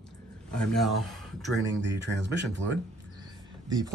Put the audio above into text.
I'm now draining the transmission fluid. The